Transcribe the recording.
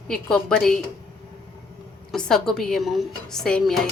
ఈ కొబ్బరి, సగ్గుబియ్యము, సేమియా.